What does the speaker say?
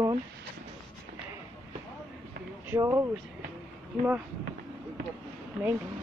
Ժողովուրդ, հիմա մենք։